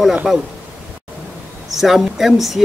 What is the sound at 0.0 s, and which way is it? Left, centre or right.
Speech, centre.